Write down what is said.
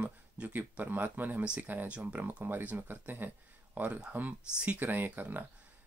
जो कि परमात्मा ने हमें सिखाया है, जो हम ब्रह्म कुमारीज में करते हैं और हम सीख रहे हैं करना।